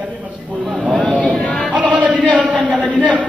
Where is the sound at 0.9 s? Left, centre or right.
Left.